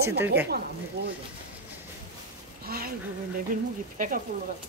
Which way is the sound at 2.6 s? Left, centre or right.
Right.